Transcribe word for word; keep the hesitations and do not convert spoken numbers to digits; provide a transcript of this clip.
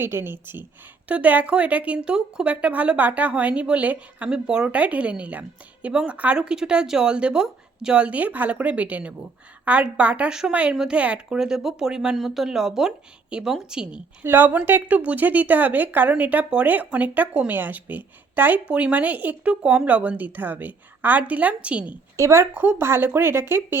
বেটে নিচ্ছি। তো দেখো, এটা কিন্তু খুব একটা ভালো বাটা হয়নি বলে আমি বড়টায় ঢেলে নিলাম এবং আরও কিছুটা জল দেব, জল দিয়ে ভালো করে বেটে নেব। আর বাটার সময় এর মধ্যে অ্যাড করে দেব পরিমাণ মতো লবণ এবং চিনি। লবণটা একটু বুঝে দিতে হবে, কারণ এটা পরে অনেকটা কমে আসবে, তাই পরিমাণে একটু কম লবণ দিতে হবে। আর দিলাম চিনি। এবার খুব ভালো করে এটাকে।